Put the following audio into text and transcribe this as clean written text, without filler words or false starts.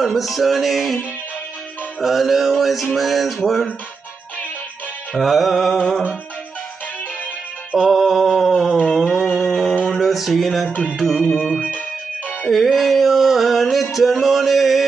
Almost sunny on a wise man's world. Ah, oh, the thing I could do. A little money.